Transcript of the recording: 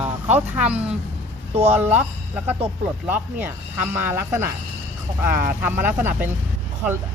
เขาทำตัวล็อกแล้วก็ตัวปลดล็อกเนี่ยทำมาลักษณะเป็น